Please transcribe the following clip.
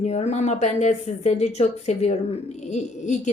Ama ben de sizleri çok seviyorum. İyi ki.